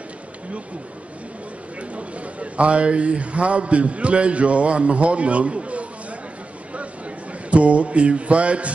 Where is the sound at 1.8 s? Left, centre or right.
Right.